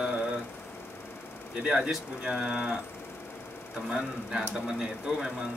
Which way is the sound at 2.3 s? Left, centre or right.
Centre.